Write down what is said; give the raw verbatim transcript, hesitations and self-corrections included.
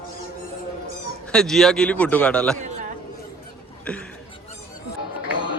जिया गेली फोटो काढायला.